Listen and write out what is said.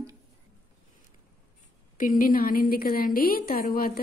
పిండి నానింది కదండి. తర్వాత.